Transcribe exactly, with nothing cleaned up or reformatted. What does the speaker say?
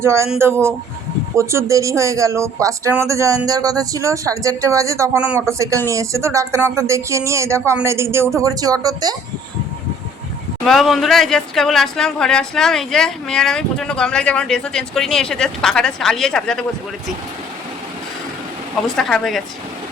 Join দেবো, প্রচুর দেরি হয়ে গেল। পাঁচটার মধ্যে জয়েন দেওয়ার কথা ছিল, সাড়ে চারটে বাজে, তখনও মোটর সাইকেল নিয়ে এসেছে। তো ডাক্তার মাক্তার দেখিয়ে নিয়ে এই দেখো আমরা এদিক দিয়ে উঠে পড়েছি অটোতে। বাবা বন্ধুরা, এই জাস্ট কেবল আসলাম, ঘরে আসলাম। এই যে মেয়ে আর আমি, প্রচণ্ড গরম লাগছে, এখন ড্রেসও চেঞ্জ করিনি, এসে জাস্ট পাখাটা চালিয়ে ছাতে ছাতে বসে পড়েছি। অবস্থা খারাপ হয়ে গেছে।